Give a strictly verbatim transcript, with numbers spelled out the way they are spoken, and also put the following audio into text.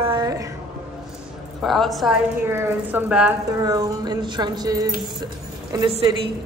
We're outside here in some bathroom in the trenches in the city.